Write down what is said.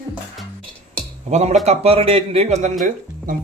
അപ്പോൾ നമ്മുടെ കപ്പ റെഡി ആയിട്ടുണ്ട്, വെന്തിട്ടുണ്ട്. നമുക്ക്.